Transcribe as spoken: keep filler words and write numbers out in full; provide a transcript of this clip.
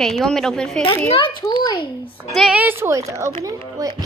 Okay, you want me to open it for you? That's not toys. There is toys. Open it. Wait.